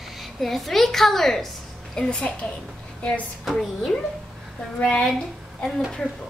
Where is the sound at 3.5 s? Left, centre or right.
Centre.